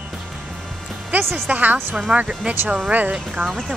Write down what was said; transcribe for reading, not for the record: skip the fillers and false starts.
This is the house where Margaret Mitchell wrote Gone with the